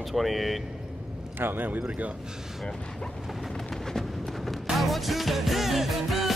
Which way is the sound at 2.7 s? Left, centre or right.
Centre.